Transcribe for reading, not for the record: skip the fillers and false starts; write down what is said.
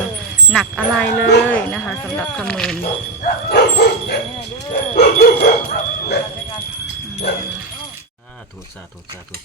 หนักอะไรเลยนะคะสำหรับขมืน สาธุสาธุสาธุ